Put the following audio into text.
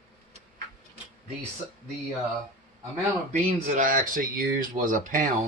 The amount of beans that I actually used was a pound.